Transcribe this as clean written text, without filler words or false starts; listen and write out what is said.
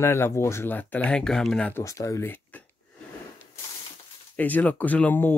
Näillä vuosilla, että lähdenköhän minä tuosta ylitte. Ei silloin kun silloin muu.